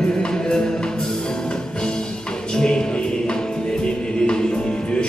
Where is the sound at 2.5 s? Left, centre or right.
Centre.